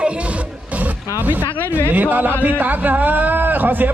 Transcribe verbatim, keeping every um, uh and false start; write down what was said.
เอาพี่ตั๊กเล่นเวฟ ยินดีต้อนรับพี่ตั๊กนะฮะ ขอเสียง